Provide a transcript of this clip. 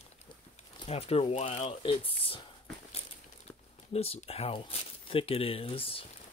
After a while, this is how thick it is.